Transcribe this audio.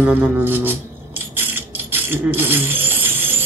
No, no, no, no, no.